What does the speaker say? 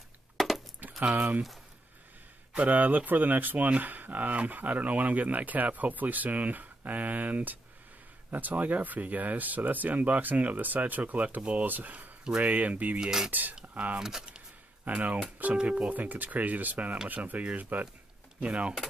But look for the next one. I don't know when I'm getting that cap. Hopefully soon. And that's all I got for you guys. So that's the unboxing of the Sideshow Collectibles Rey and BB-8. I know some people think it's crazy to spend that much on figures, but you know,